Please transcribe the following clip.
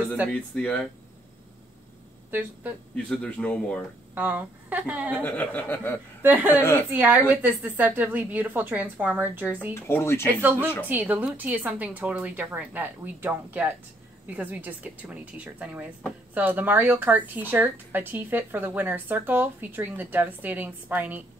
Than meets the eye? You said there's no more. Oh. The meets the eye with this deceptively beautiful Transformer jersey. Totally changes It's the loot tee. The loot tee is something totally different that we don't get because we just get too many t-shirts anyways. So the Mario Kart t-shirt, a tee fit for the winner's circle, featuring the devastating spiny.